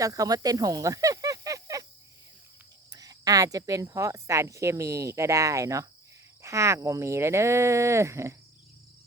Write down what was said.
จักกำว่าเต้นหงส์ก็ อาจจะเป็นเพราะสารเคมีก็ได้เนาะ ทากบ่มีแล้วเน่อ